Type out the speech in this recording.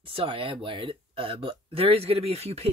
Sorry, I'm wearing it. But there is going to be a few